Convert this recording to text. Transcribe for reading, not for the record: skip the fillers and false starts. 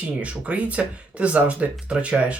Українця, ти завжди втрачаєш.